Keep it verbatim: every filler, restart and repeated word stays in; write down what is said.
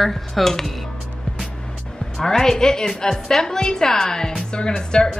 Hoagie. All right, it is assembly time. So we're gonna start with